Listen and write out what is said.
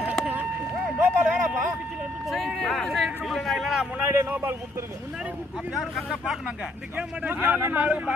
No ball வேணாப்பா. இல்லனா முன்னாடியே நோ பால் கொடுத்துருக்கு. முன்னாடி யார் கரெக்டா பாக்கணுங்க. இந்த கேம். நம்ம ஆளுங்க.